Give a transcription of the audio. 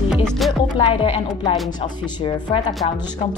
Is de opleider en opleidingsadviseur voor het accountantskantoor.